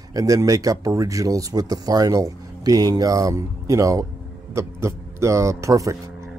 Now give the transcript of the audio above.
And then make up originals with the final being, you know, the perfect.